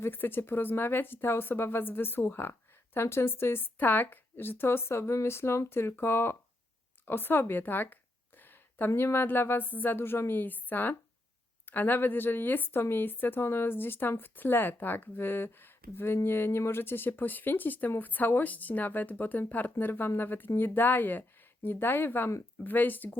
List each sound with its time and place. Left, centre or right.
0.0 s speech: left
8.4 s a sound: left
9.0 s speech: left